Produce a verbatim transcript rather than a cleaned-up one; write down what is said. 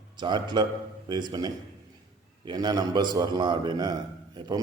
சார்ட்டில் பேஸ் பண்ணி என்ன நம்பர்ஸ் வரலாம் அப்படின்னு எப்பவுமே.